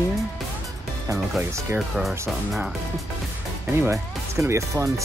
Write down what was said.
Kind of look like a scarecrow or something now. Anyway, it's gonna be a fun